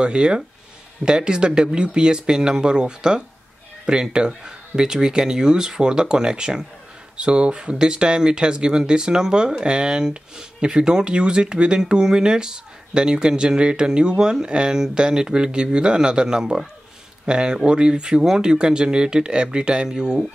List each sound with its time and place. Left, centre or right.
0.0 s speech: centre